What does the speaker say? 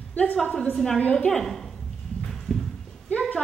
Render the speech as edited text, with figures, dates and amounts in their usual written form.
Let's walk through the scenario again. You're